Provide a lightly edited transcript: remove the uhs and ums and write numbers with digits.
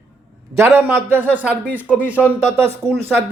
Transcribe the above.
যারা মাদ্রাসা service commission তথা school service.